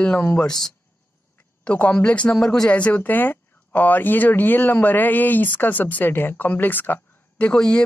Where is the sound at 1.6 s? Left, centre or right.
Centre.